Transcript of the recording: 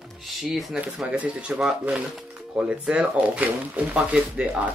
Și să dacă se mai găsește ceva în colețel. Oh, ok, un pachet de